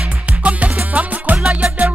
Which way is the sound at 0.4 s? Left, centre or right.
Right.